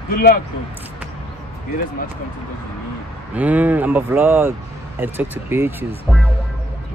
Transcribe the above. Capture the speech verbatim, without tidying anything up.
Good luck, though. Get as much content as you need. Mm, I'm a vlog and talk to bitches.